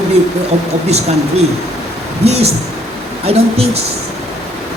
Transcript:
Of this country. He is, I don't think.